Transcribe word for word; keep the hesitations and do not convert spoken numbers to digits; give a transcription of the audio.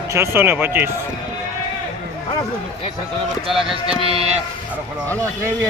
છસો ને પચીસ. હાલો, ત્રેવીસ.